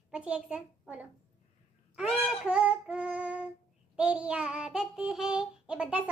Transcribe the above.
પછી એક છે ઓલો આંખો કો તેરી આદત હૈ, એ બધા.